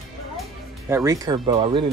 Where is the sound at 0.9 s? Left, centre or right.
Centre.